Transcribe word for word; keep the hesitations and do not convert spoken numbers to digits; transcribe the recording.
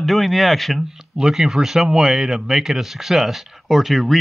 Doing the action, looking for some way to make it a success or to